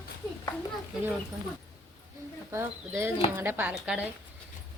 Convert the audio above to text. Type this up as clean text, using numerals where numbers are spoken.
അപ്പോൾ ഇത് ഞങ്ങളുടെ പാലക്കാട്.